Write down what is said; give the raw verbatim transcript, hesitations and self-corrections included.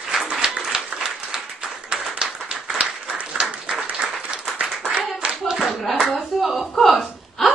I am a photographer, so of course.